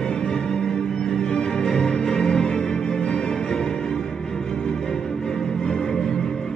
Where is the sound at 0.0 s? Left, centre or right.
Left.